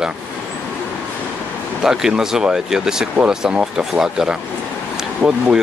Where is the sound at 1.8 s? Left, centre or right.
Centre.